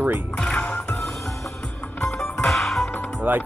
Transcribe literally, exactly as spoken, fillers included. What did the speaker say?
Three. Like.